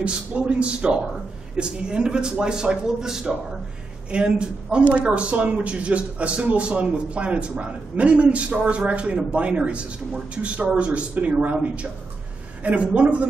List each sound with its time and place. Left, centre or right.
0.0 s a man's voice: right